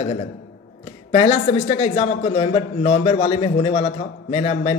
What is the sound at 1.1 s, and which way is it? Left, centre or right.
A man's voice, left.